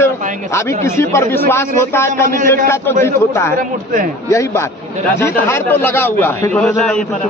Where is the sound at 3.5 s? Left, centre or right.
Right.